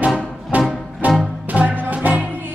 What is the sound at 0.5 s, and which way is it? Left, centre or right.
Music, right.